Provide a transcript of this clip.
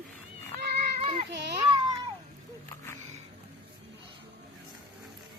เป็นแผล